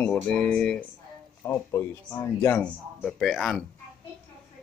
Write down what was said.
Nggone apa iki panjang bebekan.